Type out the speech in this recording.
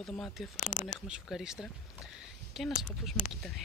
Δωμάτιο εφόσον δεν έχουμε σφουγγαρίστρα. Και ένας παππούς με κοιτάει.